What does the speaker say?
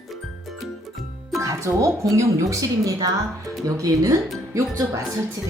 가족 공용 욕실입니다. 여기에는 욕조가 설치되어